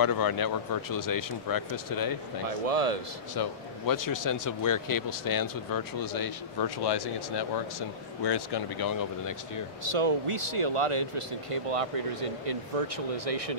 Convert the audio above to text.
Part of our network virtualization breakfast today. Thanks. I was. So what's your sense of where cable stands with virtualizing its networks and where it's going to be going over the next year? So we see a lot of interest in cable operators in virtualization.